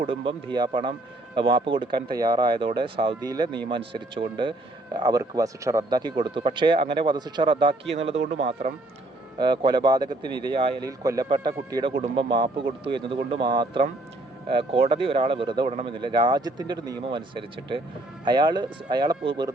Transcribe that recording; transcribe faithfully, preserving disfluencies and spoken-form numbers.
കുടുംബം ധിയാപണം മാപ്പ് കൊടുക്കാൻ തയ്യാറായതോടെ സൗദിയിലെ നിയമം അനുസരിച്ചുകൊണ്ട് അവർക്ക് വധശിക്ഷ റദ്ദാക്കി കൊടുത്തു. പക്ഷേ അങ്ങനെ വധശിക്ഷ റദ്ദാക്കി എന്നുള്ളത് കൊണ്ട് മാത്രം, കൊലപാതകത്തിനിരയായ അല്ലെങ്കിൽ കൊല്ലപ്പെട്ട കുട്ടിയുടെ കുടുംബം മാപ്പ് കൊടുത്തു എന്നതുകൊണ്ട് മാത്രം കോടതി ഒരാളെ വെറുതെ വിടണമെന്നില്ല. രാജ്യത്തിന്റെ ഒരു നിയമം അനുസരിച്ചിട്ട് അയാൾ അയാളെ വെറുതെ